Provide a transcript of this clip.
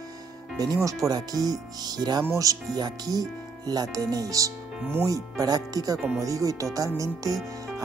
Venimos por aquí, giramos y aquí la tenéis. Muy práctica, como digo, y totalmente